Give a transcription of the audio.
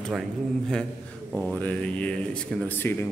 Drawing room है और ये इसके अंदर सीलिंग।